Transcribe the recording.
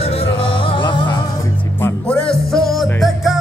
La plaza principal. Por eso te.